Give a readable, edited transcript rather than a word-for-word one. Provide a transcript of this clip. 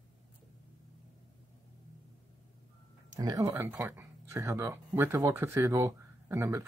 And the other endpoint. So you have the width of our cathedral and the midpoint.